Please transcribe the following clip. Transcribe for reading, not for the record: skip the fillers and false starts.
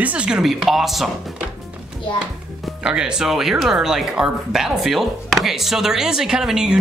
This is gonna be awesome. Yeah. Okay, so here's our battlefield. Okay, so there is a kind of a new